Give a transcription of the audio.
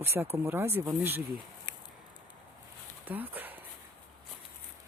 У всякому разі, вони живі. Так.